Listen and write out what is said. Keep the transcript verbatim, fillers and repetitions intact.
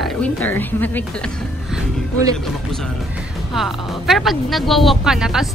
Winter, malamig talaga. Ulit. Tumakbo sa harap. Oo. Pero pag nagwa-walk ka na, tapos.